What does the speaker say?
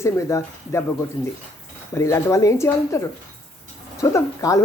మీద దెబ్బ కొట్టింది. మరి ఇలాంటి వాళ్ళు ఏం చేయాలంటారు? చూద్దాం. కాలం.